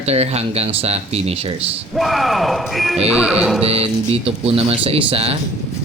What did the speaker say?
Hanggang sa finishers. Wow! Okay, and then dito po naman sa isa,